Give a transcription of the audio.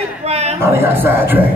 I done got sidetracked.